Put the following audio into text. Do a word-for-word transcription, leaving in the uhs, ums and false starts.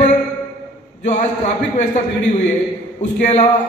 जो आज ट्रैफिक व्यवस्था बिगड़ी हुई है, उसके अलावा।